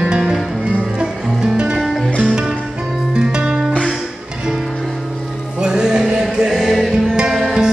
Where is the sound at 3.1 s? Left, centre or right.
Right.